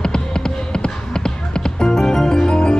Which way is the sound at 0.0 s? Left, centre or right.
Centre.